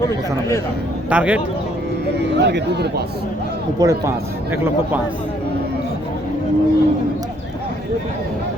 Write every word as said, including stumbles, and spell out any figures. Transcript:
পঁচানব্বই। Target? Target উপরে পাঁচ। উপরে পাঁচ, এক লক্ষ পাঁচ।